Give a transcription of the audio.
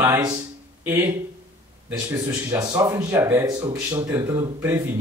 E das pessoas que já sofrem de diabetes ou que estão tentando prevenir.